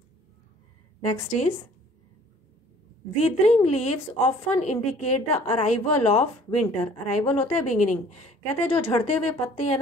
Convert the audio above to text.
Next is withering leaves often indicate the arrival of winter. Arrival होता है beginning. कहते हैं जो झड़ते हुए पत्ते हैं।